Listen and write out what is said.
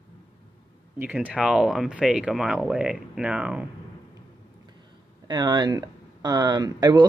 You can tell I'm fake a mile away now. And I will